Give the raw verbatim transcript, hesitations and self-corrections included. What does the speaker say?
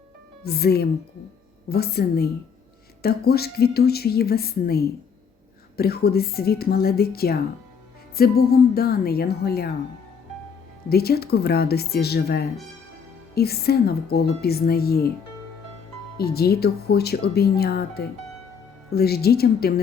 Взимку, восени, також квітучої весни, приходить в світ мале дитя, це Богом дане янголя. Дитятко в радості живе і все навколо пізнає, і діток хоче обійняти, лиш дітям тим.